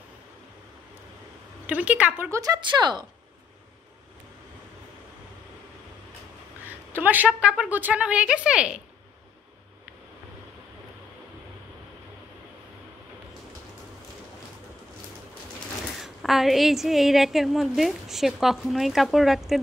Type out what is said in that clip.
তুমি কি কাপড় গোছাচ্ছ? তোমার সব কাপড় গোছানো হয়ে গেছে? আর এই যে এই র্যাকের মধ্যে সে কখনোই কাপড় রাখতে